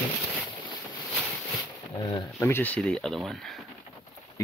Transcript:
Let me just see the other one.